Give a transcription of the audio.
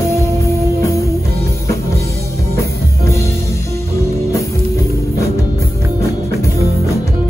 (no speech)